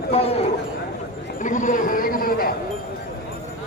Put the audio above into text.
బాబు. వెనక్కి.